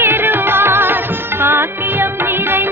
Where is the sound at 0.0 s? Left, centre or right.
Right.